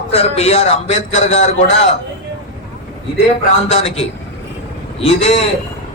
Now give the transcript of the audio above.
doctor BR Ambedkar గారు కూడా ఇదే ప్రాంతానికి, ఇదే